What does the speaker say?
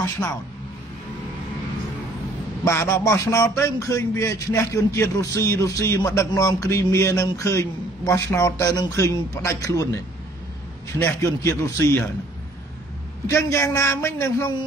ឆ្នោត បាទ ដល់បោះឆ្នោតទៅ មិនឃើញវាឈ្នះជនជាតិរុស្ស៊ី រុស្ស៊ីមកដឹកនាំគ្រីមៀនឹង ឃើញបោះឆ្នោតទៅនឹងឃើញផ្ដាច់ខ្លួននេះ ឈ្នះជនជាតិរុស្ស៊ីហើយ។ អញ្ចឹងយ៉ាងណាមិញនៅក្នុង